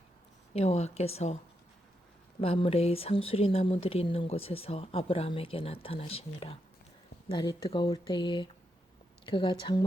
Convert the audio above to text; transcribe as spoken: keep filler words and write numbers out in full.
여호와께서 마므레의 상수리 나무들이 있는 곳에서 아브라함에게 나타나시니라. 날이 뜨거울 때에 그가 장막.